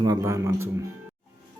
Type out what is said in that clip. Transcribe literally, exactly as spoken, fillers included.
Allah'a emanet olun.